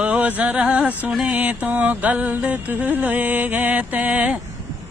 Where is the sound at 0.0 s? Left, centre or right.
Centre.